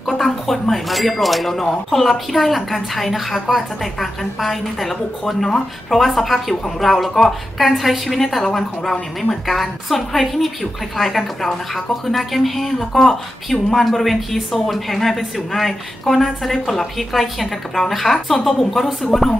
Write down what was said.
ก็ตามขวดใหม่มาเรียบร้อยแล้วเนาะผลลัพธ์ที่ได้หลังการใช้นะคะ ก็อาจจะแตกต่างกันไปในแต่ละบุคคลเนาะเพราะว่าสภาพผิวของเราแล้วก็การใช้ชีวิตในแต่ละวันของเราเนี่ยไม่เหมือนกัน ส่วนใครที่มีผิวคล้ายๆกันกับเรานะคะ ก็คือหน้าแก้มแห้งแล้วก็ผิวมันบริเวณ T-zone แพ้ง่ายเป็นสิวง่าย ก็น่าจะได้ผลลัพธ์ที่ใกล้เคียงกันกับเรานะคะ ส่วนตัวบุ๋มก็รู้สึกว่าน้อง